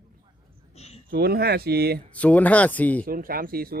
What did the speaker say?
054 054 0340